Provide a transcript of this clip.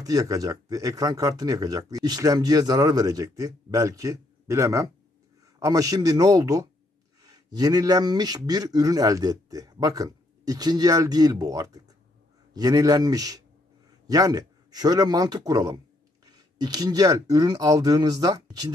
Yakacaktı, ekran kartını yakacaktı, işlemciye zarar verecekti belki, bilemem. Ama şimdi ne oldu? Yenilenmiş bir ürün elde etti. Bakın, ikinci el değil bu artık. Yenilenmiş. Yani şöyle mantık kuralım. İkinci el ürün aldığınızda içinde